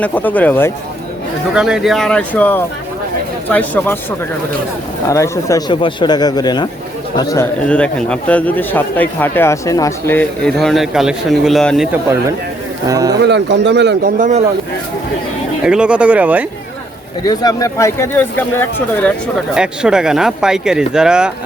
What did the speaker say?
কত করে ভাই? দোকানে এটি 250, 400, 500 টাকা করে বেচে। 250, 400, 500 টাকা করে না? আচ্ছা, এই যে দেখেন, আপনারা যদি সাপ্তাহিক হাটে আসেন, আসলে এই ধরনের কালেকশনগুলো নিতে পারবেন। কম দামে লন, কম দামে লন, কম দামে লন। এগুলো কত করে ভাই? এটি হচ্ছে আপনার পাইকারি হচ্ছে আপনার 100 টাকা, 100 টাকা। 100 টাকা না পাইকারি? যারা